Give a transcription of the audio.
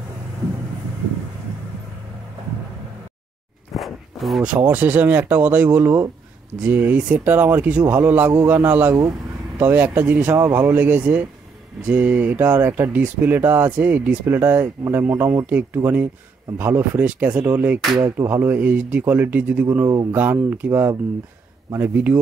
তো সবার শেষে আমি একটা কথাই বলবো যে এই সেটটার আমার কিছু ভালো লাগুক আর না লাগুক, তবে একটা জিনিস আমার ভালো লেগেছে যে এটার একটা ডিসপ্লেটা আছে, এই ডিসপ্লেটায় মানে মোটামুটি একটুখানি ভালো ফ্রেশ ক্যাসেট হলে কিংবা একটু ভালো এইচডি কোয়ালিটির যদি কোনো গান কিংবা মানে ভিডিও।